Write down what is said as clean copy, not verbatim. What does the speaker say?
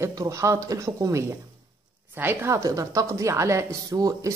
الطروحات الحكومية. ساعتها تقدر تقضي على السوق.